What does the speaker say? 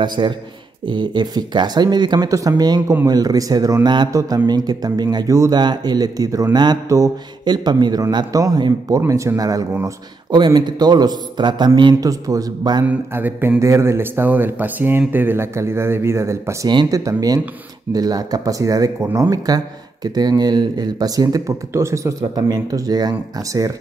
A ser eficaz. Hay medicamentos también como el risedronato también, que también ayuda, el etidronato, el pamidronato, por mencionar algunos. Obviamente todos los tratamientos pues van a depender del estado del paciente, de la calidad de vida del paciente, también de la capacidad económica que tenga el paciente, porque todos estos tratamientos llegan a ser